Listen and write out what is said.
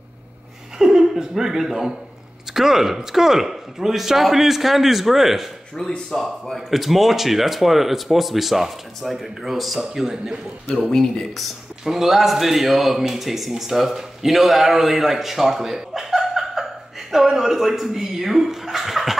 It's pretty good though. It's good. It's good. It's really soft. Japanese candy's great. It's really soft. Like it's mochi. That's why it's supposed to be soft. It's like a girl's succulent nipple. Little weenie dicks. From the last video of me tasting stuff, you know that I don't really like chocolate. Now I know what it's like to be you.